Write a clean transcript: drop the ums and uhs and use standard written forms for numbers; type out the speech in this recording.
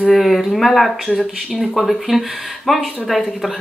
Rimmela czy z jakichś innychkolwiek firm, bo mi się to wydaje takie trochę